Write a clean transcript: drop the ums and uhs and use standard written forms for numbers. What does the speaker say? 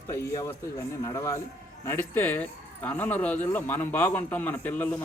ఈ అవస్థ ఇవన్నీ నడవాలి. నడిస్తే రానున్న రోజుల్లో మనం బాగుంటాం, మన పిల్లలు.